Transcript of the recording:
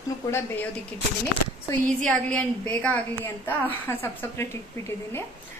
ಕೂಡ ಬೇಯೋದಕ್ಕೆ ಇಟ್ಟಿದ್ದೀನಿ. So easy ಆಗಲಿ ಆ್ಯಂಡ್ ಬೇಗ ಆಗಲಿ ಅಂತ ಸಪ್ರೇಟ್ ಇಟ್ಬಿಟ್ಟಿದ್ದೀನಿ.